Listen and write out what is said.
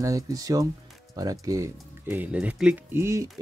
La descripción para que le des clic y